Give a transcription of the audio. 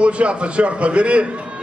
Получаться, черт побери.